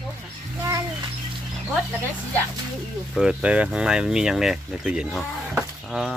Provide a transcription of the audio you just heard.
เบิดแล้วก็สิอยากอยู่ เปิดไปข้างในมันมีหยังแน่ในตู้เย็นเฮา